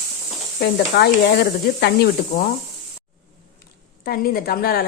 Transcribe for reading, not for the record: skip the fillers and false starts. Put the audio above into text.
இப்போ இந்த காய் வேகிறதுக்கு தண்ணி விட்டுக்குவோம். தண்ணி இந்த டம்ளர்.